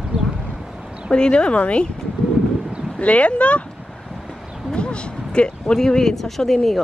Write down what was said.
Yeah. What are you doing, Mommy? Leyendo? Yeah. What are you reading? So show the amigo.